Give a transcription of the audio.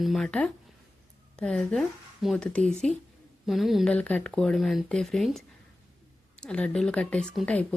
అనమాట. తర్వాత మూత తీసి మనం ఉండలు కట్టుకోవడం అంతే ఫ్రెండ్స్. లడ్డూలు కట్టేసుకుంటే అయిపోతుంది.